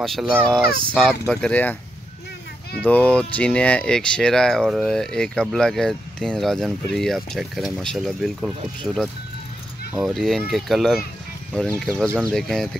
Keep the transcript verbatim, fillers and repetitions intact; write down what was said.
माशाल्लाह सात बकरे हैं, दो चीने हैं, एक शेरा है और एक अबला के, तीन राजनपुरी। आप चेक करें माशाल्लाह बिल्कुल खूबसूरत। और ये इनके कलर और इनके वज़न देखें।